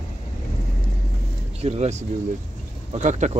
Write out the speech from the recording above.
Хера себе, блядь. А как так?